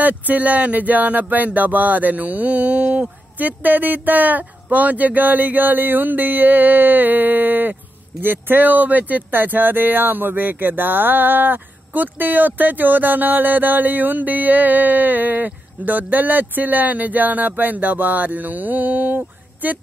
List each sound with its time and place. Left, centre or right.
0.0 s speech: right